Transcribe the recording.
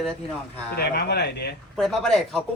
เด้อพี่น้องค่ะ ผู้ใดมาเมื่อไหร่เด้ เปิดมาประเด็กเขา